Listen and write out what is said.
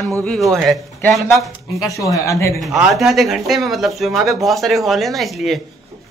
Movie वो है क्या मतलब उनका शो है आधे घंटे, आधे आधे घंटे में, मतलब वहाँ पे बहुत सारे हॉल है ना इसलिए।